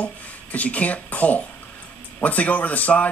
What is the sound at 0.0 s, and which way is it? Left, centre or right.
Speech, left.